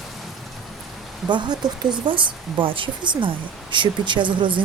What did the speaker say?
Багато хто з вас бачив і знає, що під час грози.